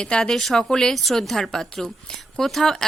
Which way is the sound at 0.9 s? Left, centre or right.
Centre.